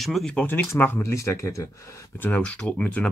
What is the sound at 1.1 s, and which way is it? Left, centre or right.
Speech, left.